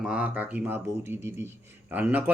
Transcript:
মা, কাকিমা, বৌদি, দিদি রান্না করে।